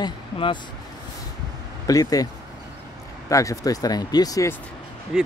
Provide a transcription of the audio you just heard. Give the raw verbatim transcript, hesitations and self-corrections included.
У нас плиты. Также в той стороне пирс есть. Вид.